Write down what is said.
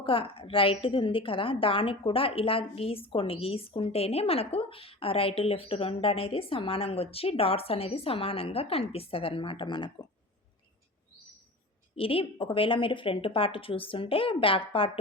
ఒక రైట్ది ఉంది కదా, దానికి కూడా ఇలా గీసుకోండి. గీసుకుంటేనే మనకు రైట్ లెఫ్ట్ రెండు అనేది సమానంగా వచ్చి డాట్స్ అనేది సమానంగా కనిపిస్తుంది అన్నమాట మనకు. ఇది ఒకవేళ మీరు ఫ్రంట్ పార్ట్ చూస్తుంటే బ్యాక్ పార్ట్.